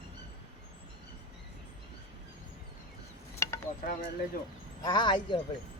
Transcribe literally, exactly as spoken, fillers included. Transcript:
પથરા લેજો. હા હા, આવી ગયો ભાઈ.